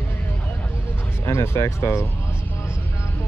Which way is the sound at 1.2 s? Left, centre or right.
Left.